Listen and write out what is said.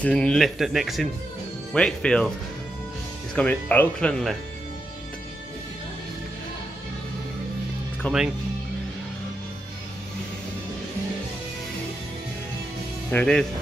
Lift at next in Wakefield. It's coming Oakland lift. It's coming. There it is.